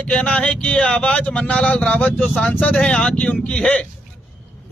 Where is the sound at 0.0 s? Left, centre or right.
Centre.